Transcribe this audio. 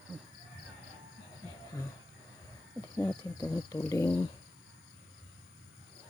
Alis natin itong tuling.